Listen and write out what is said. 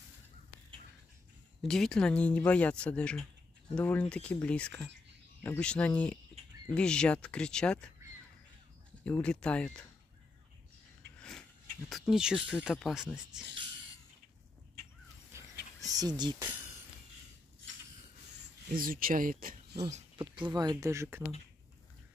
Удивительно, они не боятся даже. Довольно-таки близко. Обычно они визжат, кричат и улетают. А тут не чувствует опасности. Сидит. Изучает. Ну, подплывает даже к нам.